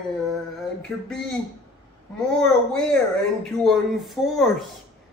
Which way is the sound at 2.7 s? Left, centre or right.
Centre.